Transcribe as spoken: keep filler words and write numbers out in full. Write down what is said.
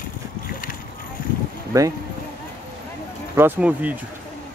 Bem? Próximo vídeo.